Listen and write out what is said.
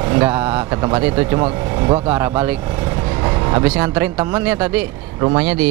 Nggak ke tempat itu, cuma gua ke arah balik. Habis nganterin temen ya tadi, rumahnya di